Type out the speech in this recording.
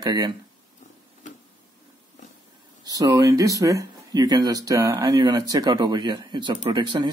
Again. So in this way you can just and you're gonna check out over here. It's a protection.